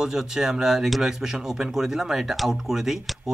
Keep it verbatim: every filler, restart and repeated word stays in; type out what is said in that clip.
হচ্ছে আমরা regular expression open করে দিলাম আর এটা আউট করে দিই।